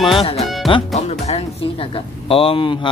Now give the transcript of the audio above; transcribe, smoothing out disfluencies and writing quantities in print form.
Mah. Kagak. Hah? Om lebaran kesini kagak? Om.